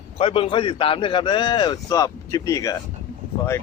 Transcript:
คอยเบิ่งคอยติดตามด้วยครับเด้อสอบคลิปนี้ก็ ซอย